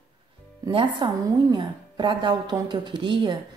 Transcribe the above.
Nessa unha, para dar o tom que eu queria,